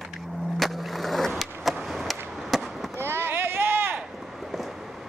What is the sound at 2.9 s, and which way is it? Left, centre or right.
Run, right.